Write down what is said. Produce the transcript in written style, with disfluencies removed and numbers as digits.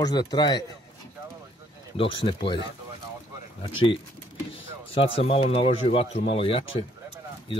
Može da traje dok se ne pojede. Znači, sad sam malo naložio vatru malo jače i